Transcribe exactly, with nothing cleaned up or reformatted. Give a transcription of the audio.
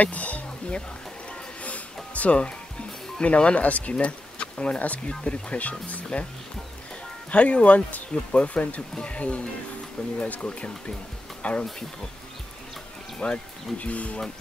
Yep. So, I mean, I want to ask you, ne? I'm gonna ask you three questions, ne? How do you want your boyfriend to behave when you guys go camping around people? What would you want?